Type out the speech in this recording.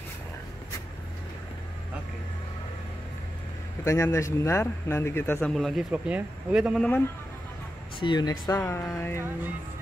Oke. Kita nyantai sebentar, nanti kita sambung lagi vlognya. Oke teman-teman, see you next time.